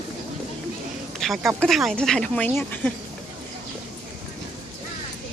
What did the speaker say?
ขากลับก็ถ่ายจะถ่ายทำไมเนี่ย